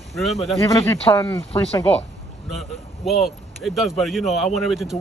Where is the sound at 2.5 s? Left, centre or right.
Centre.